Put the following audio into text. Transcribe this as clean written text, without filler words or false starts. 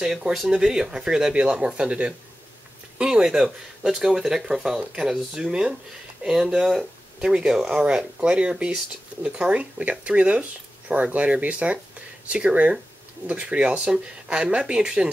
Say, of course, in the video. I figured that'd be a lot more fun to do. Anyway, though, let's go with the deck profile. Kind of zoom in, and there we go. Alright, Gladiator Beast Laquari. We got 3 of those for our Gladiator Beast deck. Secret Rare. Looks pretty awesome. I might be interested in